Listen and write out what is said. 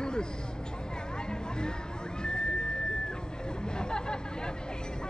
Do this.